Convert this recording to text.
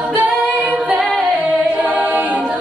Baby.